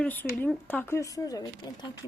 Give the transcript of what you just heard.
Şöyle söyleyeyim. Takıyorsunuz, evet. Ben takayım.